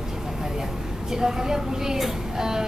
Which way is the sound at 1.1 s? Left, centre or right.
Centre.